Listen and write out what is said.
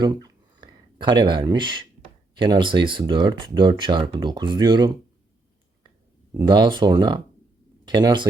Kare vermiş. Kenar sayısı 4. 4 çarpı 9 diyorum. Daha sonra kenar